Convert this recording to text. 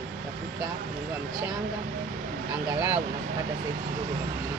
Tafuta kununua mchanga angalau na kupata seti kidogo za.